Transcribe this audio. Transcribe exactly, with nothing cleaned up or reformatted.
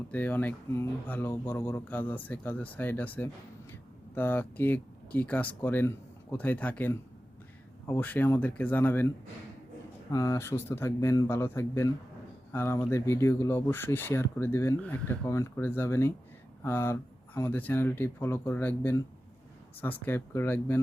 অনেক ভালো বড় বড় কাজ আছে, কাজের সাইড আছে। তা কে কি কাজ করেন, কোথায় থাকেন, অবশ্যই আমাদেরকে জানাবেন। সুস্থ থাকবেন, ভালো থাকবেন। আর আমাদের ভিডিওগুলো অবশ্যই শেয়ার করে দিবেন, একটা কমেন্ট করে যাবেনই। আর আমাদের চ্যানেলটি ফলো করে রাখবেন, সাবস্ক্রাইব করে রাখবেন।